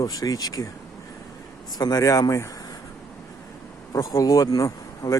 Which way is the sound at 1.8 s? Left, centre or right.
Left.